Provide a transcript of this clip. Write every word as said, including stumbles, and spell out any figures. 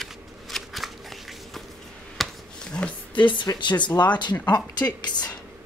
There's this, which is Light and Optics.